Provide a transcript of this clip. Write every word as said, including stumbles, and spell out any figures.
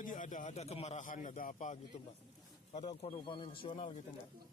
Jadi ada ada kemarahan, ada apa gitu, Mbak? Ada korban emosional gitu, Mbak?